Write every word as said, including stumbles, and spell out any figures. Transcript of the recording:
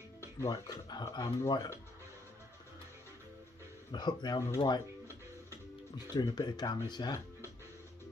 Right, um, right, the hook there on the right was doing a bit of damage there.